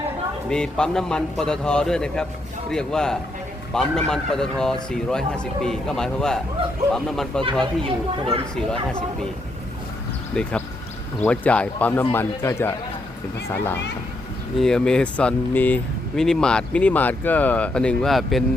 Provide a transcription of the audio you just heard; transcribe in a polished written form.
มีปั๊มน้ำมันปตทด้วยนะครับ เรียกว่าปั๊มน้ำมันปตท 450 ปี ก็หมายความว่าปั๊มน้ำมันปตทที่อยู่ถนน 450 ปี นี่ครับ หัวจ่ายปั๊มน้ำมันก็จะเป็นภาษาลาวครับ มีอเมซอนมีมินิมาร์ทมินิมาร์ทก็ประหนึ่งว่าเป็น